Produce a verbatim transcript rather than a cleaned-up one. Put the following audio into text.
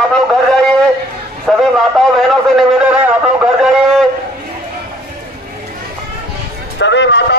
आप लोग घर जाइए। सभी माताओं बहनों से निवेदन है, आप लोग घर जाइए। सभी माता।